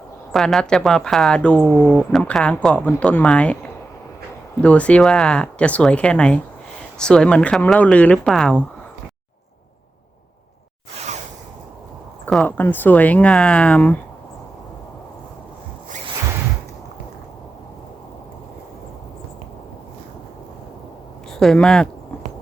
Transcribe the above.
ปานัทจะมาพาดูน้ำค้างเกาะบนต้นไม้ ดูซิว่าจะสวยแค่ไหน สวยเหมือนคำเล่าลือหรือเปล่า เกาะกันสวยงาม สวยมาก